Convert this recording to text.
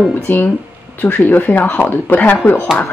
五金就是一个非常好的，不太会有划痕。